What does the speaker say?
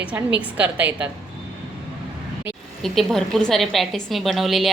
छान मिक्स करता येतात. इथे भरपूर सारे पॅटीस मी बनवलेले.